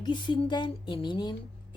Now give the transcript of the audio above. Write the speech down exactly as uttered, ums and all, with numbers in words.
Sevgisinden eminim.